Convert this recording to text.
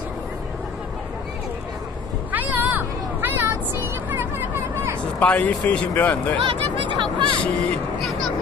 还有71，快点快点快点快点！是81飞行表演队。哇，这飞机好快！ 71。